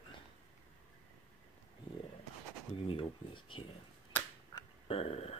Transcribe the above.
Yeah, look at me open this can.